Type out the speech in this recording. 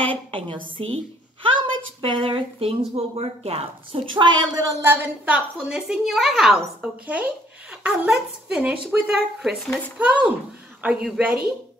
And you'll see how much better things will work out. So try a little love and thoughtfulness in your house, okay? And let's finish with our Christmas poem. Are you ready?